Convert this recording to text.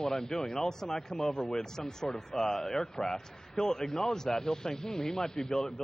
What I'm doing, and all of a sudden I come over with some sort of aircraft. He'll acknowledge that. He'll think, he might be building.